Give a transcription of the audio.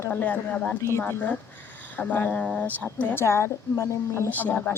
তাহলে আমি আবার তোমাদের আমার সাথে যার মানে মেয়ে আমি শেয়ার।